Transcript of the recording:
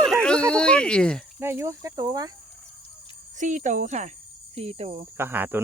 ได้อยู่ค่ะทุกคน ได้อยู่จักตัววะสี่ตัวค่ะสี่ตัว ก็หาตัว